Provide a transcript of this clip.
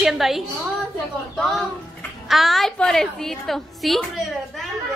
Haciendo ahí. No, se cortó. Ay, pobrecito. ¿Sí? Hombre, de verdad.